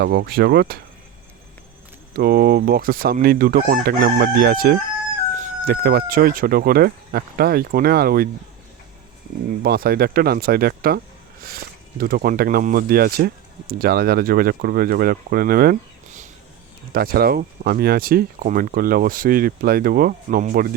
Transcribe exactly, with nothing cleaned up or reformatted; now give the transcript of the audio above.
Box জগৎ। তো বক্সের সামনেই দুটো কন্ট্যাক্ট নাম্বার দেওয়া আছে, দেখতে পাচ্ছ, ওই ছোটো করে একটা এই কোণে, আর ওই বাঁ সাইডে একটা, ডান সাইডে একটা, দুটো কন্ট্যাক্ট নাম্বার দেওয়া আছে। যারা যারা যোগাযোগ করবে যোগাযোগ করে নেবেন। তাছাড়াও আমি আছি, কমেন্ট করলে অবশ্যই রিপ্লাই দেবো, নম্বর।